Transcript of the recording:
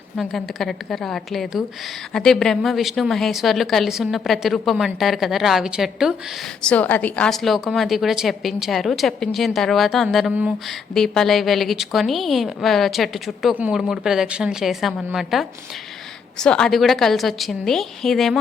నాకు అంత కరెక్ట్గా రావట్లేదు. అదే బ్రహ్మ విష్ణు మహేశ్వర్లు కలిసి ఉన్న ప్రతిరూపం అంటారు కదా రావి చెట్టు. సో అది ఆ శ్లోకం అది కూడా చెప్పించారు. చెప్పించిన తర్వాత అందరము దీపాలు అవి వెలిగించుకొని చెట్టు చుట్టూ ఒక 3 3 ప్రదక్షిణలు చేసామన్నమాట. సో అది కూడా కలిసి వచ్చింది. ఇదేమో.